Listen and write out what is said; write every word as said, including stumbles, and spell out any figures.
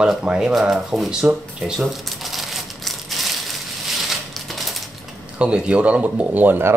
Đập máy và không bị xước, chảy xước. Không thể thiếu đó là một bộ nguồn.